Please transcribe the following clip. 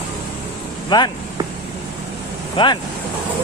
Ban. Ban.